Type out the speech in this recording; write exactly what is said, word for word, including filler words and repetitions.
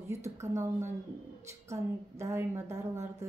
YouTube каналынан чыккан дайыма дарыларды.